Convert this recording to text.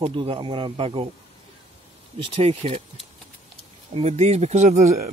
Kaddu that I'm going to bag up. Just take it, and with these, because of the